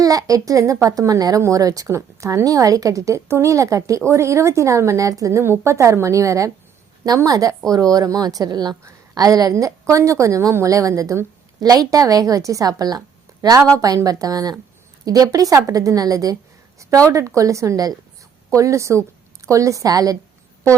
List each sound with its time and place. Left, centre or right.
0.0 s a woman's voice: right
2.0 s a woman's voice: right
5.4 s a woman's voice: right
11.6 s a woman's voice: right